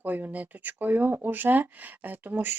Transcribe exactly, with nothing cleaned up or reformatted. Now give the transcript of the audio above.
Ниточкою уже, тому що